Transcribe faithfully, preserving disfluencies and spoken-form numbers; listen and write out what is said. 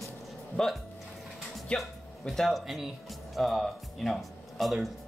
But, yep, without any, uh, you know, other